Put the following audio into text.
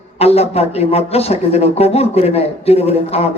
আল্লাহ পাক এই মাদ্রাসাকে যেন কবুল করে নেয়, জোরে বলেন আমিন।